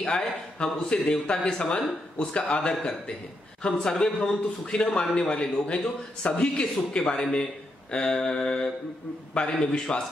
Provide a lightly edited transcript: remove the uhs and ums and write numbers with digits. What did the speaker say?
आए, हम उसे देवता के समान उसका आदर करते हैं। हम सर्वे भवन्तु सुखिनः मानने वाले लोग हैं जो सभी के सुख के बारे में विश्वास।